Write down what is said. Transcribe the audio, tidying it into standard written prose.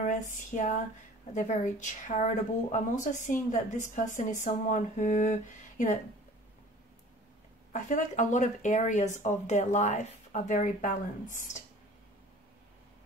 Here. They're very charitable. I'm also seeing that this person is someone who, you know, I feel like a lot of areas of their life are very balanced.